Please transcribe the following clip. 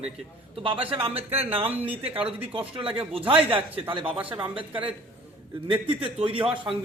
অনেকে। তো বাবা সাহেব আম্বেদকরের নাম নিতে কারো যদি কষ্ট লাগে, বোঝাই যাচ্ছে তাহলে বাবা সাহেব আম্বেদকরের নেতৃত্বে তৈরি হওয়া।